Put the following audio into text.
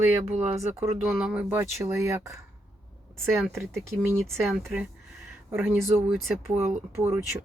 Коли я була за кордоном і бачила, як центри, такі міні-центри організовуються поруч.